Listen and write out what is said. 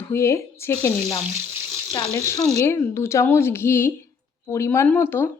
ধুয়ে ছেঁকে নিলাম। চালের সঙ্গে 2 চামচ ঘি, পরিমাণ মতো।